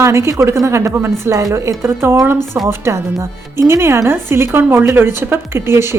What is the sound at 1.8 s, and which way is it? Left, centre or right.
A woman's voice, right.